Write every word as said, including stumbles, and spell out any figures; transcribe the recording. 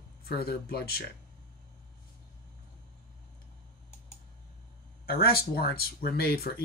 further bloodshed. Arrest warrants were made for